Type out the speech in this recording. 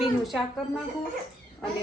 નું શાક કરી નાખું અને.